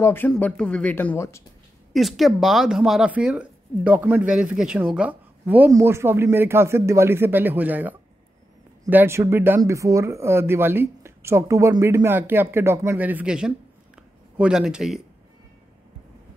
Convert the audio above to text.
Option but to wait and watch. इसके बाद हमारा फिर डॉक्यूमेंट वेरिफिकेशन होगा, वो मोस्ट प्रॉब्ली मेरे ख्याल से दिवाली से पहले हो जाएगा। That should be done before Diwali. So October mid में आके आपके डॉक्यूमेंट वेरिफिकेशन हो जाने चाहिए।